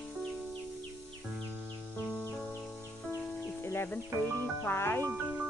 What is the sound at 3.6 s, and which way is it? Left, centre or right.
Music, left.